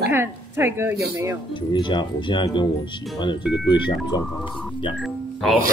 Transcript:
看蔡哥有没有？请问一下，我现在跟我喜欢的这个对象状况怎么样？好。